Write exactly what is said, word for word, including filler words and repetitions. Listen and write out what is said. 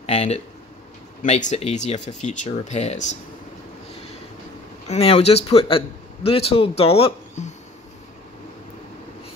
and it makes it easier for future repairs. Now we'll just put a little dollop.